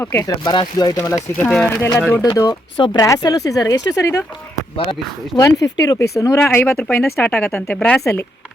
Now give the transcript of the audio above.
ಈ ತರ ಬ್ರಾಸ್ದು ಐಟಮ್ ಎಲ್ಲ ಸಿಗುತ್ತೆ. ಇದೆಲ್ಲ ದೊಡ್ಡದು. ಸೊ ಬ್ರಾಸಲ್ಲೂ ಸಿಸರ್ ಎಷ್ಟು ಸರ್ ಇದು? 150 ರುಪೀಸು, 150 ರೂಪಾಯಿಂದ ಸ್ಟಾರ್ಟ್ ಆಗತ್ತಂತೆ ಬ್ರಾಸಲ್ಲಿ.